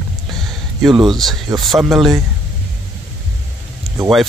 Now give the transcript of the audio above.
You lose your family, your wife.